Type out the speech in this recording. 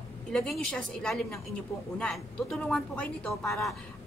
Ilagay niyo siya sa ilalim ng inyo pong unan. Tutulungan po kayo nito para